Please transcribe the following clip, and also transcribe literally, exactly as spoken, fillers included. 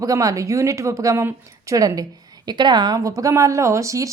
ఉపగమాలు, unit ఉపగమం చూడండి. ఇక్కడ ఉపగమాల్లో శీర్ష.